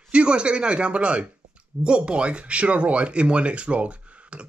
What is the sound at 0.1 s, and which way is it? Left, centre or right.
Speech, right.